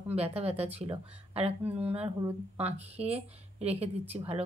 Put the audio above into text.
ব্যথা ব্যথা ছিল। আর এখন নুন আর হলুদ মাখিয়ে রেখে দিচ্ছি ভালো।